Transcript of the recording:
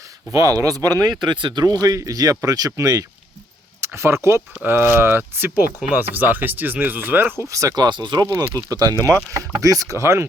Вал розборний, 32-й, є причепний фаркоп. Ціпок у нас в захисті знизу зверху, все класно зроблено, тут питань нема. Диск гальм.